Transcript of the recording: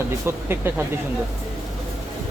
খাদ্য, প্রত্যেকটা খাদ্য সুন্দর।